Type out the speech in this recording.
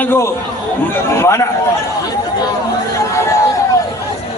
మన.